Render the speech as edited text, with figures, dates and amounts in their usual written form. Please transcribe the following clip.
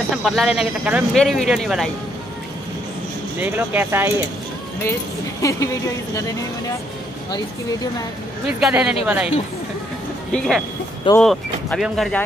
इसने बदला लेने के चक्कर में मेरी वीडियो नहीं बनाई। देख लो कैसा है ये। मेरी वीडियो इस गधे ने नहीं बनाई और इसकी वीडियो मैं इस गधे ने नहीं बनाई। ठीक है, तो अभी हम घर जाएंगे।